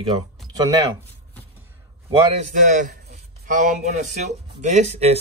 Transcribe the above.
You go. So now, how I'm gonna seal this is